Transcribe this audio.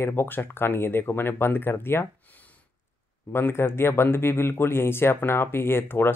Gear box अटका नहीं है। देखो मैंने बंद कर दिया, बंद कर दिया, बंद भी बिल्कुल यहीं से अपने आप ही ये थोड़ा।